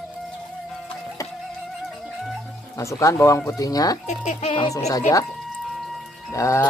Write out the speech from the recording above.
Masukkan bawang putihnya langsung saja.